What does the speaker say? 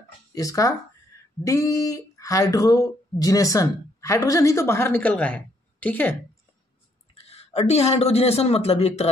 इसका dehydrogenation, hydrogen ही तो बाहर निकल रहा है, ठीक है। और डीहाइड्रोजिनेशन मतलब एक तरह